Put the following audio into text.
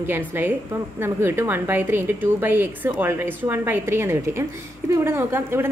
ക്യാൻസലായി. ഇപ്പം നമുക്ക് കിട്ടും 1 by 3 into 2 by x all raise to 1 by 3 എന്ന് കിട്ടി. ഇപ്പോൾ ഇവിടെ നോക്കാം, ഇവിടെ.